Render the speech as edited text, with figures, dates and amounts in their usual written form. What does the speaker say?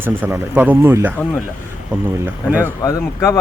Saint സ്ഥലമുണ്ട്. ഇപ്പോൾ അതൊന്നുമില്ല. ഒന്നുമില്ല. ഒന്നുമില്ല. പിന്നെ അത് മുക്കാ.